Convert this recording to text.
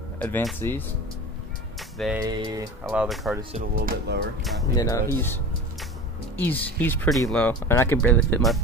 Advanced Z's. They allow the car to sit a little bit lower. You know, he's pretty low, and I can barely fit my